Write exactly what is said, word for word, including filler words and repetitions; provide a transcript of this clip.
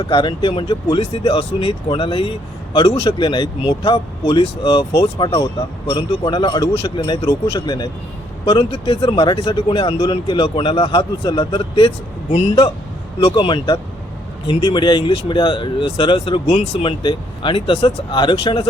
कारण ते म्हणजे पोलीस तिथे असूनही कोणालाही अडवू शकले नाहीत. मोठा पोलीस अ, फौजफाटा होता, परंतु कोणाला अडवू शकले नाहीत, रोखू शकले नाहीत. परंतु ते जर मराठीसाठी कोणी आंदोलन केलं, कोणाला हात उचलला, तर तेच गुंड लोक म्हणतात. हिंदी media, English media सरळ सरळ गुंस म्हणते. आणि तसंच आरक्षणाचं.